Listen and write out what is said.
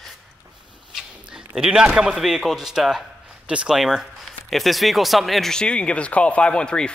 They do not come with the vehicle, just a disclaimer. If this vehicle is something that interests you, you can give us a call at 513.